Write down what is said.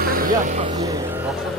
Yeah.